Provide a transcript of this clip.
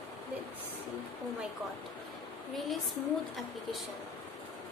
Let's see. Oh my god, really smooth application.